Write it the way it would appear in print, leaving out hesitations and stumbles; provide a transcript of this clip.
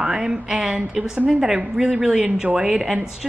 And it was something that I really, really enjoyed, and it's just